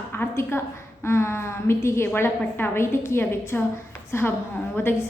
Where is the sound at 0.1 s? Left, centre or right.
Left.